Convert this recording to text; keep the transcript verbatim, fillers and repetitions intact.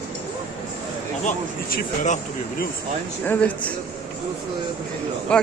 Ama içi ferah duruyor, biliyor musun? Evet. Bak.